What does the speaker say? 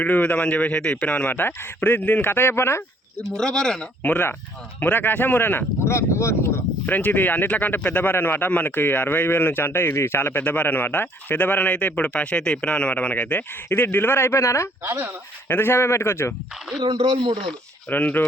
చూద్దామని చెప్పేసి అయితే ఇప్పినాం అనమాట. ఇప్పుడు దీని కథ చెప్పనా? ఇది ముర్రా బర్రెనా? ముర్రా, ముర్రా క్రాసా ముర్రానా? ముర్రా, ప్యూర్ ముర్రా. ఫ్రెండ్స్, ఇది అన్నిట్లకంటే పెద్ద బార్ అనమాట. మనకి 60,000 నుంచి అంటే ఇది చాలా పెద్ద బార్ అనమాట. పెద్ద బార్ అయితే ఇప్పుడు ఫస్ట్ అయితే ఇప్పినాం అనమాట మనకైతే. ఇది డెలివరీ అయిపోయిందానా? కాలేదన్నా. ఎంత సమయం పెట్టుకోవచ్చు? ఇది 2 రోజులు, 3 రోజులు. 2.